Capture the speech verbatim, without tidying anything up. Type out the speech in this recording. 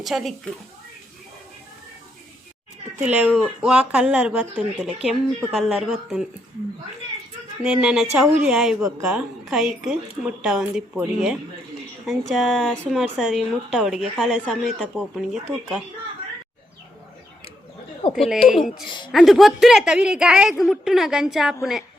ಚಲಿಕ್ ತುಲೆ ವಾ ಕಲ್ಲರ್ ಬತ್ತುಂತುಲೆ, ಕೆಂಪು ಕಲ್ಲರ್ ಬತ್ತುನ್. ನೆನ್ನ ಚೌಲಿ ಆಯ್ಬೊಕ್ಕ ಕೈಕ್ ಮುಟ್ಟ ಒಂದು ಇಪ್ಪೊಡಿಗೆ. ಅಂಚ ಸುಮಾರು ಸರಿ ಮುಟ್ಟ ಹುಡುಗೆ ಕಲೆ ಸಮೇತ ಪೋಪುನಿಗೆ ತೂಕ. ತುಲೆ ಇಂಚ ಅಂದು ಬೊತ್ತುಲೆ ತವಿರೆ ಗಾಯಗ್ ಮುಟ್ಟುನ ಗಂಚ ಆಪುನೆ.